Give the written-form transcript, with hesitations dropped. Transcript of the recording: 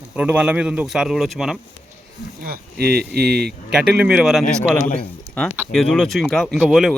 రెండు వాళ్ళ మీద ఉంది. ఒకసారి చూడొచ్చు మనం. ఈ క్యాటిల్ని మీరు ఎవరైనా తీసుకోవాలనుకుంటే ఇది చూడొచ్చు. ఇంకా ఇంకా పోలేవు.